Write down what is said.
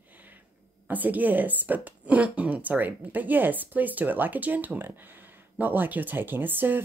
I said, yes, but sorry, but yes, please do it like a gentleman, not like you're taking a survey.